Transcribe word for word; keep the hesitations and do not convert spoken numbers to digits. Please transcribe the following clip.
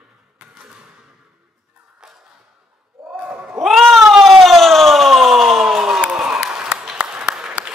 Wow!